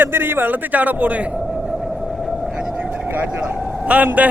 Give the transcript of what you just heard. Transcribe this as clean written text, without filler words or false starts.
എന്തിനാ ഈ വെള്ളത്തിൽ ചാടാൻ പോണ്? എന്താ?